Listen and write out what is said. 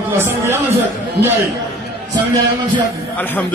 Sang yàlla na fi yàgg Ndiaye, sang Ndiaye yàlla na fi yàgg.